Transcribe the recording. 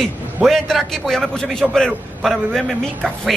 Voy a entrar aquí porque ya me puse mi sombrero para beberme mi café.